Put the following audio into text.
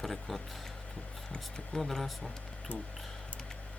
Наприклад, тут ось таку адресу, тут.